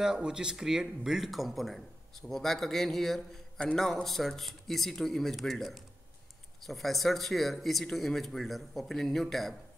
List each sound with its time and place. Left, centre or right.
0.0 s speech: centre
3.5 s a man's voice: centre
3.8 s speech: centre